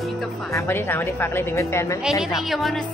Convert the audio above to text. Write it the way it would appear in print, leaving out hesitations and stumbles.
ถามคนที่ถามคนที่ฝากอะไรถึงแฟนๆไหมแฟนคลับ Anything you want to